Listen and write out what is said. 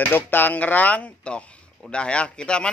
Ledug Tangerang, toh udah ya. Kita mana?